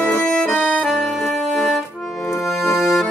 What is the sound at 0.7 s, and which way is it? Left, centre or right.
Music, centre.